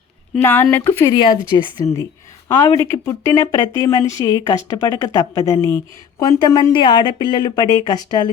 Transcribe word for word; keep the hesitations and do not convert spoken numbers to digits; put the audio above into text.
నాన్నకు ఫిర్యాదు చేస్తుంది. ఆవిడికి పుట్టిన ప్రతి మనిషి కష్టపడక తప్పదని, కొంతమంది ఆడపిల్లలు పడే కష్టాలు.